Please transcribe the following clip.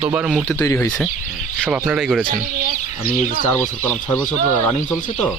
যতবার মূর্তি তৈরি হয়েছে সব আপনারাই করেছেন? আমি এই যে 4 বছর করলাম, 6 বছর রানিং চলছে তো।